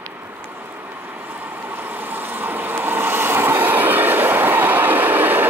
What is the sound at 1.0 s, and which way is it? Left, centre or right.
Vehicle, right.